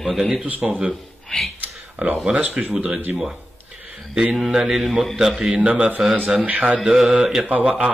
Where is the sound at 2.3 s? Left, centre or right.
Right.